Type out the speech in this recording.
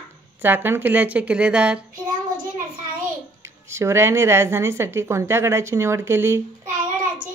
चाकण किल्ल्याचे किल्लेदार? फिरंगोजी नरसाळे. शिवरायांनी राजधानीसाठी कोणत्या गडाची निवड केली? रायगडाची.